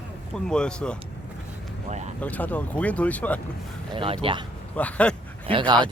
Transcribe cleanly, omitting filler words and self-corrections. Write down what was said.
꽃 뭐였어? 뭐야? 여기 차도 고개 돌리지 말고. 여기가 어디야? 여기가 어디?